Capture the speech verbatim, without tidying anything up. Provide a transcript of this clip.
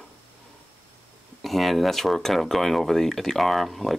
hand, and that's where we're kind of going over the, the arm like.